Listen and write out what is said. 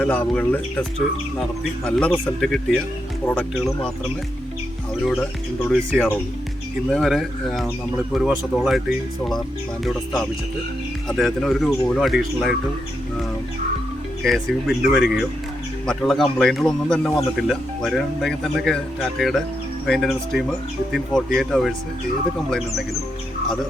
ലാബുകളിൽ ടെസ്റ്റ് നടത്തി നല്ല റിസൾട്ട് കിട്ടിയ പ്രോഡക്റ്റുകൾ മാത്രമേ അവരിവിടെ ഇൻട്രൊഡ്യൂസ് ചെയ്യാറുള്ളൂ. ഇന്നേ വരെ നമ്മളിപ്പോൾ ഒരു വർഷത്തോളമായിട്ട് ഈ സോളാർ പ്ലാന്റ് ഇവിടെ സ്ഥാപിച്ചിട്ട് അദ്ദേഹത്തിന് ഒരു രൂപ പോലും അഡീഷണലായിട്ട് KSEB bill വരികയോ മറ്റുള്ള കംപ്ലൈൻറ്റുകളൊന്നും തന്നെ വന്നിട്ടില്ല. വരികയുണ്ടെങ്കിൽ തന്നെ ടാറ്റയുടെ maintenance team within 48 hours ഏത് കംപ്ലൈൻറ്റ് ഉണ്ടെങ്കിലും അത്.